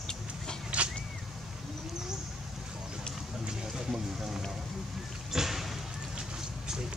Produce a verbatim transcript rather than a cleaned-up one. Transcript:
មឹងខាងមក។